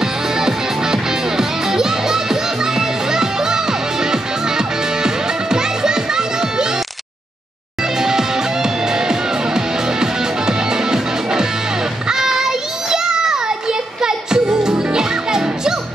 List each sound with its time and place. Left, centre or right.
0.0 s music: centre
8.0 s music: centre
12.1 s child singing: centre